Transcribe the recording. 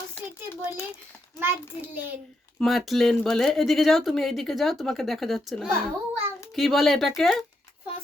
বলে মাদলেন। মাতলেন বলে। এদিকে যাও তুমি, এইদিকে যাও, তোমাকে দেখা যাচ্ছে না। কি বলে এটাকে?